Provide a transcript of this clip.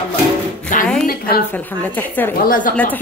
خي الف الحمد لله. تحترقي والله. لا.